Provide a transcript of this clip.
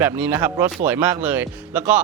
แบบนี้นะครับ รถสวยมากเลย แล้วก็